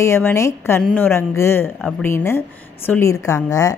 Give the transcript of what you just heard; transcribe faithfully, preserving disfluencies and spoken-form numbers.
கண்ணுறங்கு அப்படின்னு சொல்லியிருக்காங்க.